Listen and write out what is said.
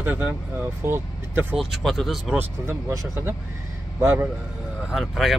Qidirdim, fault, bitta fault chiqyotgandi, сброс qildim, boshqa qildim. Baribir hali.